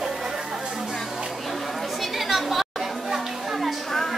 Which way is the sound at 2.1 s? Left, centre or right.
Centre.